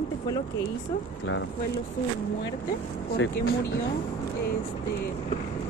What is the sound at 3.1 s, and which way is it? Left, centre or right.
Speech, left.